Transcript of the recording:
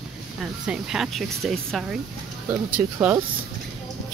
On St. Patrick's Day, sorry, a little too close.